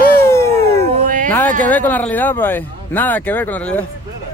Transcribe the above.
Nada que ver con la realidad, pues. Nada que ver con la realidad.